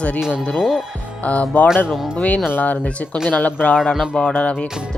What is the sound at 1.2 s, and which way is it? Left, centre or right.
Music, left.